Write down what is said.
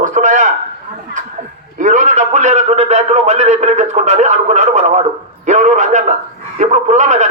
వస్తున్నాయా? ఈ రోజు డబ్బులు లేనటువంటి బ్యాంకులో మళ్ళీ రేపు తెచ్చుకుంటానని అనుకున్నాడు మనవాడు. ఎవరు? రంగన్న. ఇప్పుడు పుల్లన్న.